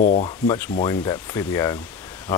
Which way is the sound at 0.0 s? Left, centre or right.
Centre.